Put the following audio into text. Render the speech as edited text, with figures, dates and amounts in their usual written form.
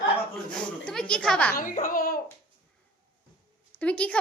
তুমি কি খাবা? আমি খাবো। তুমি কি খাবা?